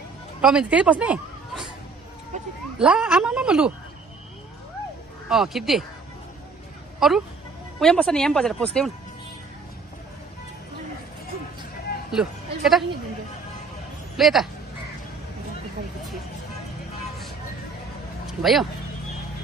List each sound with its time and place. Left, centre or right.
0.4 s speech: centre
2.3 s a sound: right
2.8 s speech: centre
5.3 s speech: centre
7.0 s speech: centre
12.1 s speech: centre
14.1 s speech: centre
18.2 s speech: centre